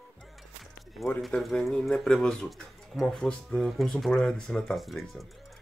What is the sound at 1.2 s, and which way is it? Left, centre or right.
Speech, centre.